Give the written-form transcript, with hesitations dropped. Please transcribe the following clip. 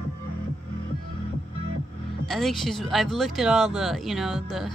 I think I've looked at all the, you know, the